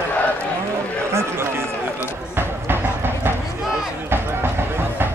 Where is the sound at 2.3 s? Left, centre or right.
Right.